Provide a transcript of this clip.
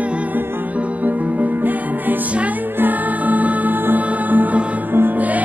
And they shine down.